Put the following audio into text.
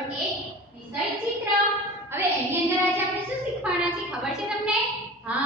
1, વિષય ચિત્ર. હવે એની અંદર આજે આપણે શું શીખવાના છે, ખબર છે તમને? હા.